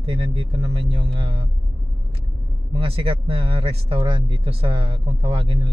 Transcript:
Nandito naman yung mga sikat na restaurant dito sa kung tawagin nila.